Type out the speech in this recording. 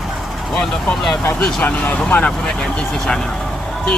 One that come like a vision, you know, every man have to make them decision, you know.